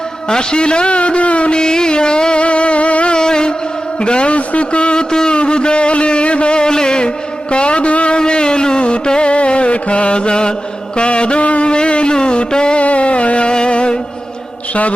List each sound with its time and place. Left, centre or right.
0.3 s a man's voice: left
1.5 s music: left
3.1 s a sound: left
4.0 s a man's voice: left
5.1 s a sound: left
5.4 s music: left
7.5 s a man's voice: left
8.2 s music: left
10.9 s a sound: left
11.7 s music: left
12.1 s a sound: left
12.8 s music: left